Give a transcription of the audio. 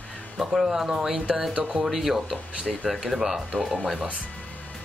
これはインターネット小売業としていただければと思います。